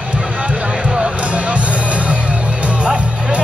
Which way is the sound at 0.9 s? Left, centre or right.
Right.